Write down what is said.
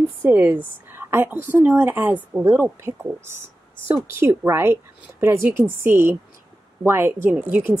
Quinces. I also know it as little pickles. So cute, right? But as you can see, why, you know, you can